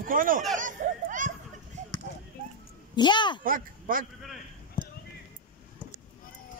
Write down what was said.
Спокойно! Я! Пак, пак.